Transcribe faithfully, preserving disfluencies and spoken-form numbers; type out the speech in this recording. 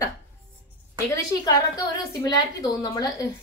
ഏകദേശം ഈ കളറൊക്കെ ഒരു സിമിലാരിറ്റി തോന്നും. നമ്മൾ.